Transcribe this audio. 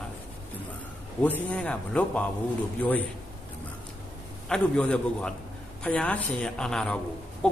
ဒီမှာ ဝဋ်ဆင်းရဲကမလွတ်ပါဘူးလို့ပြောရင် ဒီမှာ အဲ့လိုပြောတဲ့ပုဂ္ဂိုလ်ဟာဘုရားရှင်ရဲ့အာဏာတော်ကိုပုတ်